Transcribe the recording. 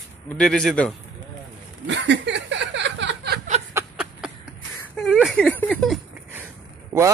Berdiri situ. Wah.